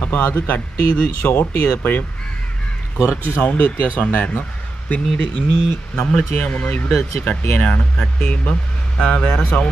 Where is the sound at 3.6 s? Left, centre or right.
Left.